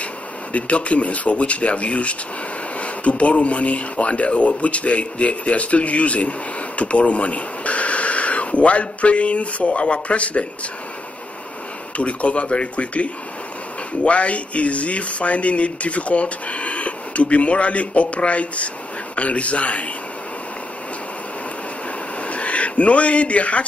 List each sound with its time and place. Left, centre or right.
0.0 s speech: left
12.0 s speech: left
22.2 s a sound: left